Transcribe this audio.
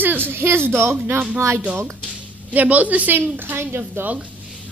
This is his dog, not my dog. They're both the same kind of dog.